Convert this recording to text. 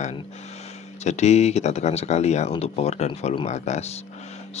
Jadi kita tekan sekali ya untuk power dan volume atas.